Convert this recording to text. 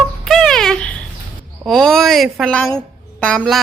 โอ้ย ฝรั่งตามล่า